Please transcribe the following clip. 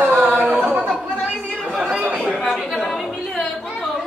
Potong, buka tangan Mimi, buka tangan Mimi. Buka tangan Mimi lah, potong.